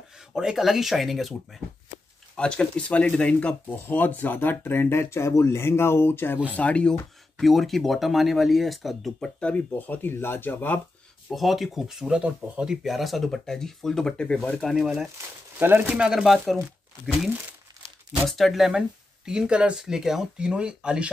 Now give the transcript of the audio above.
और एक अलग ही शाइनिंग है सूट में। आजकल इस वाले डिज़ाइन का बहुत ज़्यादा ट्रेंड है, चाहे वो लहंगा हो चाहे वो साड़ी हो। प्योर की बॉटम आने वाली है। इसका दुपट्टा भी बहुत ही लाजवाब, बहुत ही खूबसूरत और बहुत ही प्यारा सा दुपट्टा है जी। फुल दुपट्टे पे वर्क आने वाला है। कलर की मैं अगर बात करूं, green, mustard, lemon, तीन कलर्स लेके आया हूं, तीनों ही आलिशान।